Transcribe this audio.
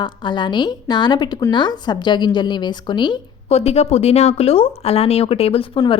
అలానే నానబెట్టుకున్న సబ్జా గింజల్ని వేసుకొని కొద్దిగా పుదీనా ఆకులు, అలానే 1 టేబుల్ స్పూన్ వరకు.